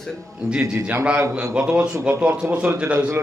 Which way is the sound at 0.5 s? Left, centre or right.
Centre.